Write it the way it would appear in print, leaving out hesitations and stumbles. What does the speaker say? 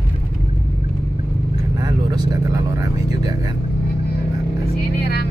Karena lurus nggak terlalu rame juga kan. Di sini rame.